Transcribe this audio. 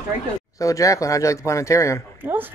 So, Jacqueline, how'd you like the planetarium? It was